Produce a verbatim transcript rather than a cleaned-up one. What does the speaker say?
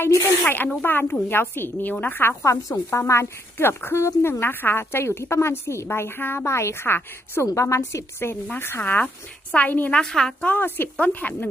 นี่เป็นไซส์อนุบาลถุงยาวสี่นิ้วนะคะ ความสูงประมาณเกือบคืบหนึ่งนะคะ จะอยู่ที่ประมาณ สี่ ใบ ห้า ใบค่ะ สูงประมาณ สิบ เซนนะคะ ไซส์นี้นะคะก็ สิบ ต้นแถม